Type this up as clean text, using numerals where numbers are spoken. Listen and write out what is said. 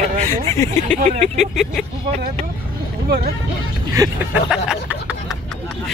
ઉભો રહે તું, ઉભો રહે તું, ઉભો રહે.